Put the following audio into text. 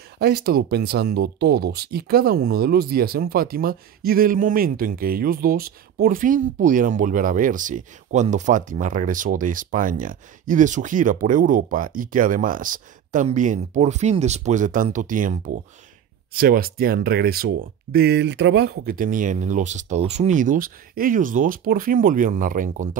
Ha estado pensando todos y cada uno de los días en Fátima y del momento en que ellos dos por fin pudieran volver a verse, cuando Fátima regresó de España y de su gira por Europa, y que además, también por fin después de tanto tiempo, Sebastián regresó del trabajo que tenía en los Estados Unidos, ellos dos por fin volvieron a reencontrarse.